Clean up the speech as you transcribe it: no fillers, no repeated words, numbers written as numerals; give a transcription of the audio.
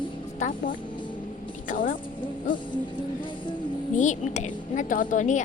Star Bot ที่เก่าแล้ว เออ นี่มีแต่หน้าจอตัวนี้